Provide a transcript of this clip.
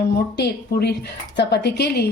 मोठी एक पुरी चपाती केली.